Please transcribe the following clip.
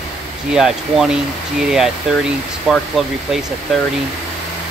GI 20, GDI 30, spark plug replace at 30.